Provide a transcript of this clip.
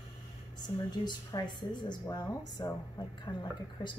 Some reduced prices as well, so like kind of like a Christmas.